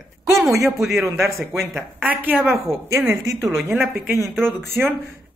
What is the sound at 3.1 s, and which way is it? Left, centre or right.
Speech, right.